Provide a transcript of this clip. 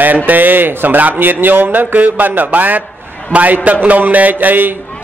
មែនទេ សម្រាប់ញាតិញោមហ្នឹង គឺបិណ្ឌបាត បាយទឹកនំនែកអី។